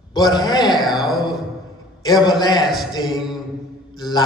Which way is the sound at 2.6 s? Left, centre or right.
Centre.